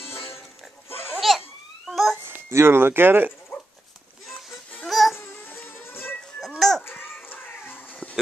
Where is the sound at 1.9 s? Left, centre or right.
Centre.